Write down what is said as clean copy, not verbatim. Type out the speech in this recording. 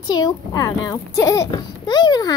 2. I don't know. Do I even have?